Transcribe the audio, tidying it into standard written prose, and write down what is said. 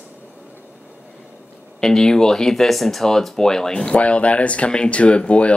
And you will heat this until it's boiling. While that is coming to a boil,